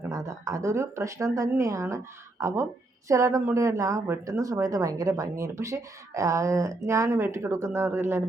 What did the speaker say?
അതൊരു പ്രശ്നം തന്നെയാണ്. അപ്പം ചിലരുടെ മുടിയെല്ലാം വെട്ടുന്ന സമയത്ത് ഭയങ്കര ഭംഗിയാണ്. പക്ഷേ ഞാൻ വെട്ടിക്കൊടുക്കുന്നവരെല്ലാവരും.